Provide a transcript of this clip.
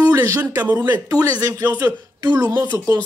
Tous les jeunes Camerounais, tous les influenceurs, tout le monde se